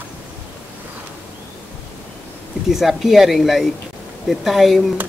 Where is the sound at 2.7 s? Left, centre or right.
Centre.